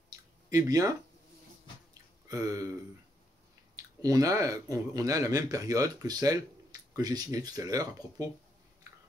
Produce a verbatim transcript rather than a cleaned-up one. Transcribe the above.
Eh bien, euh, on a, on, on a la même période que celle que j'ai signalée tout à l'heure à propos.